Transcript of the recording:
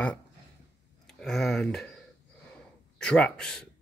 And traps.